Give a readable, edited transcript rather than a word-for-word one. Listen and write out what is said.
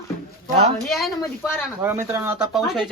हा? हे आहे ना मध्ये पारा ना. बघा मित्रांनो, आता पाऊस.